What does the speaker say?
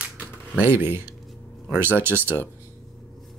Maybe. Or is that just a...